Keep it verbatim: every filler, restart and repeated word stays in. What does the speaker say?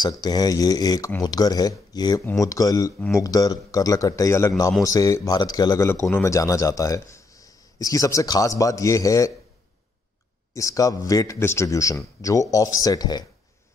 सकते हैं ये एक मुदगर है। ये मुदगल, मुगदर, करलकट्टई अलग नामों से भारत के अलग अलग कोनों में जाना जाता है। इसकी सबसे खास बात ये है इसका वेट डिस्ट्रीब्यूशन जो ऑफसेट है।